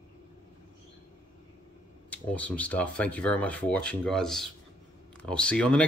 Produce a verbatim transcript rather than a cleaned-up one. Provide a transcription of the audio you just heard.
Awesome stuff. Thank you very much for watching, guys. I'll see you on the next